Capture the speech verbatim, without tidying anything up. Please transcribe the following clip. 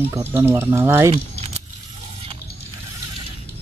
Kordon warna lain.